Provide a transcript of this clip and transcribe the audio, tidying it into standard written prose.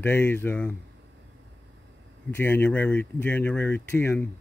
Today's January 10,